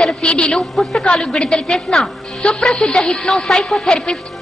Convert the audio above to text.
సీడీలు, పుస్తకాలు విడుదల చేసిన సుప్రసిద్ధ హిప్నో సైకోథెరపిస్ట్.